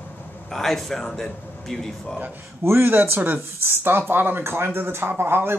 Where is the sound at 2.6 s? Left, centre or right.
Right.